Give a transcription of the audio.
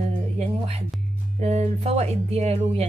يعني واحد الفوائد ديالو.